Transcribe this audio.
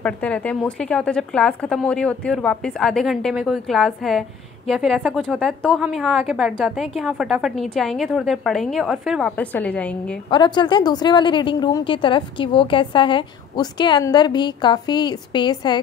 पढ़ते रहते हैं। मोस्टली क्या होता है, जब क्लास ख़त्म हो रही होती है और वापस आधे घंटे में कोई क्लास है या फिर ऐसा कुछ होता है तो हम यहाँ आके बैठ जाते हैं कि हाँ फटाफट नीचे आएंगे, थोड़ी देर पढ़ेंगे और फिर वापस चले जाएंगे। और अब चलते हैं दूसरे वाले रीडिंग रूम की तरफ कि वो कैसा है। उसके अंदर भी काफ़ी स्पेस है।